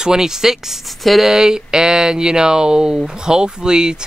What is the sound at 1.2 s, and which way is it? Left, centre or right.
Speech, centre.